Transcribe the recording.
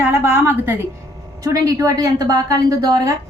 చాలా బాగా మగ్గుతుంది. చూడండి ఇటు అటు ఎంత బాగా కాలిందో దోరగా.